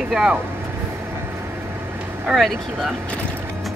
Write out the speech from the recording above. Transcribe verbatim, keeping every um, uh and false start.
You go. Alrighty, Keela.